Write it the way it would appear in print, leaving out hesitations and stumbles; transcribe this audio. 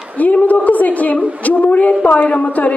29 Ekim Cumhuriyet Bayramı töreni.